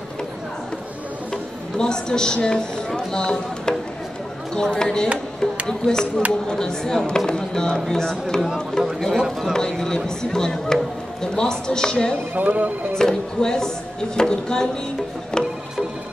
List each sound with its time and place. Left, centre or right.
1.3 s speech: centre
12.4 s speech: right
12.9 s speech: centre
15.3 s music: centre